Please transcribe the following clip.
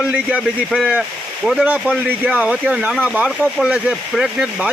પલળી ગયા, બીજી ફેરે ગોદડા પલળી ગયા. અત્યારે નાના બાળકો પલળે છે, પ્રેગ્નેન્ટ.